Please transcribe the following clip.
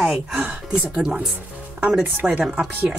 These are good ones. I'm going to display them up here.